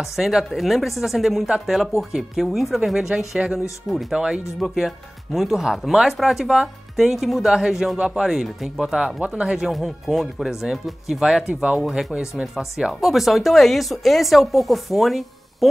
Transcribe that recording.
Acende, nem precisa acender muita tela, por quê? Porque o infravermelho já enxerga no escuro, então aí desbloqueia muito rápido. Mas para ativar, tem que mudar a região do aparelho, tem que botar, bota na região Hong Kong, por exemplo, que vai ativar o reconhecimento facial. Bom, pessoal, então é isso. Esse é o Pocophone.